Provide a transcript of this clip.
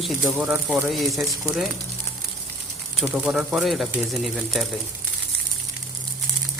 সিদ্ধ করার পরে এই সাইজ করে ছোট করার পরে এটা ভেজে নেবেন তেলে।